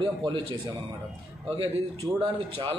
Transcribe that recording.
Polish చేసామన్నమాట. Okay, ఇది చూడడానికి చాలా.